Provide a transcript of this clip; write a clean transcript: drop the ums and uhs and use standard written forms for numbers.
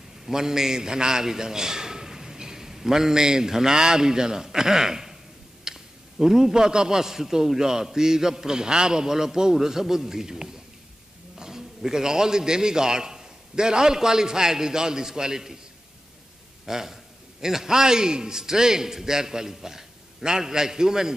Manne dhanabhijana. Manne dhanabhijana. Rupa tapassutoja teja prabhava bala paurasa buddhi yoga. Because all the demigods, they are all qualified with all these qualities. In high strength they are qualified. Not like human.